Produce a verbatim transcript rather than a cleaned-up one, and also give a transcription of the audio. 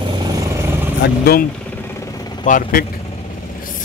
একদম পারফেক্ট।